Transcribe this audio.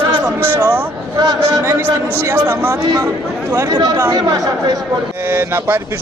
Στο μισό σημαίνει στην ουσία σταμάτημα του έργου που κάνουμε. Να πάρει πίσω.